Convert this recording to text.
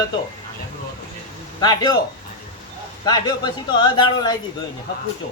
હતો. કાઢ્યો કાઢ્યો પછી તો અદાડો લાવી દીધો એને હપુચો.